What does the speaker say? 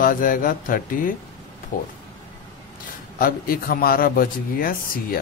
आ जाएगा 34। अब एक हमारा बच गया CF।